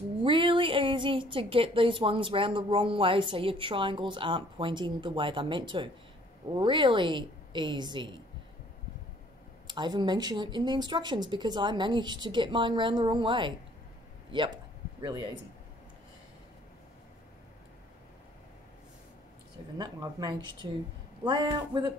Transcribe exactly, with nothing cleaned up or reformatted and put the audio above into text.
Really easy to get these ones round the wrong way so your triangles aren't pointing the way they're meant to. Really easy. I even mention it in the instructions because I managed to get mine round the wrong way. Yep, really easy. So even that one I've managed to lay out with it.